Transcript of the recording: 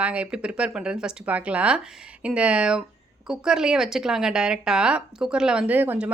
வாங்க எப்படி ப்ரிப்பேர் பண்ணுறதுன்னு ஃபஸ்ட்டு பார்க்கலாம். இந்த குக்கர்லேயே வச்சுக்கலாங்க. டைரெக்டாக குக்கரில் வந்து கொஞ்சமாக.